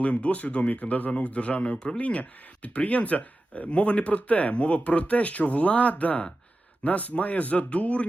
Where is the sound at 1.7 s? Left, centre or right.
Centre.